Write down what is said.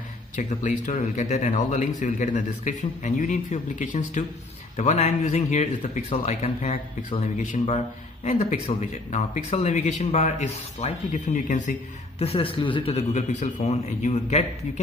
Check the Play Store, you will get that, and all the links you will get in the description. And you need few applications too. The one I am using here is the Pixel Icon Pack, Pixel Navigation Bar, and the Pixel Widget. Now Pixel Navigation Bar is slightly different. You can see this is exclusive to the Google Pixel phone. You can